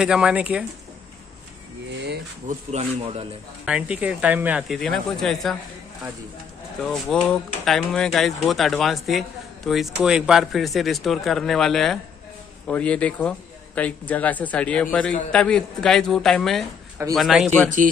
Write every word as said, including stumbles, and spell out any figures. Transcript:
जमाने की है, ये बहुत पुरानी मॉडल है। नाइन्टी के टाइम में आती थी ना कुछ ऐसा। हाँ जी। तो वो टाइम में गाइस बहुत एडवांस थी, तो इसको एक बार फिर से रिस्टोर करने वाले हैं। और ये देखो कई जगह से सड़ी है, पर इतना भी गाइस वो टाइम में बनाई पर।